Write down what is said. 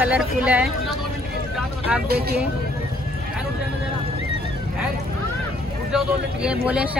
Colourful है, आप देखिए। ये भोले।